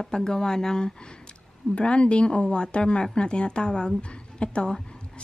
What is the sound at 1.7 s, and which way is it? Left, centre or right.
A woman's voice, left.